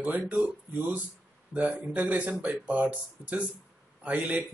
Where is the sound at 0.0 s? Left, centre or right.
Right.